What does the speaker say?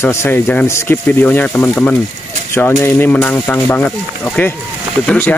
Selesai, jangan skip videonya teman-teman. Soalnya ini menantang banget. Oke, terus ya.